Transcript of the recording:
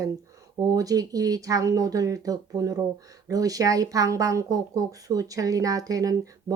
오직 이 장로들 덕분으로 러시아의 방방곡곡 수천리나 되는.